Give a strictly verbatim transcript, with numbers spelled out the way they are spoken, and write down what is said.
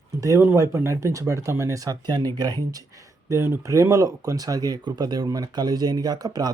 దేవుని వైపు నడిపించబడతామనే సత్యాన్ని గ్రహించి దేవుని ప్రేమలో కొనసాగే కృప దేవుడు మనకు కలుగజేయను గాక. ప్రార్థన.